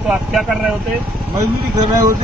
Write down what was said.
तो आप क्या कर रहे होते? मजदूरी कर रहे होते।